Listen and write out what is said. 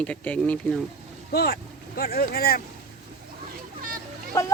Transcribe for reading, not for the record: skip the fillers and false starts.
ກະແກັງນີ້ພີ່ນ້ອງ กอด กอดเอิกนั่นแหละ.